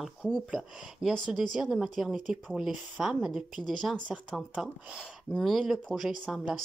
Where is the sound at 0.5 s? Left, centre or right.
Centre.